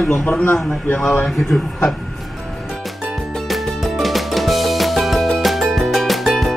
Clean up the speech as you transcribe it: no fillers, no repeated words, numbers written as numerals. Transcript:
Belum pernah naik biang lala yang kehidupan.